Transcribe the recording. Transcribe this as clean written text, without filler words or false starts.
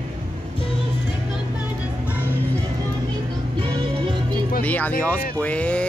Di adiós, pues.